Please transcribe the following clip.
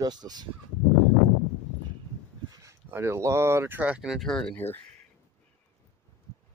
Justice. I did a lot of tracking and turning here.